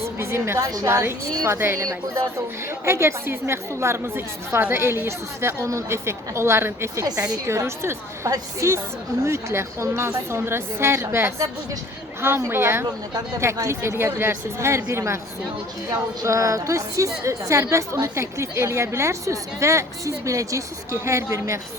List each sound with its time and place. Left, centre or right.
0.2 s a woman's voice: right
2.8 s a woman's voice: right
12.8 s speech: right
13.4 s a woman's voice: right